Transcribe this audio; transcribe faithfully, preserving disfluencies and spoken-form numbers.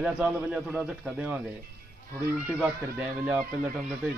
बोला चाल बोले थोड़ा झटका देवांगे, थोड़ी उल्टी बात कर दें, बोले आप पे लटम लटे।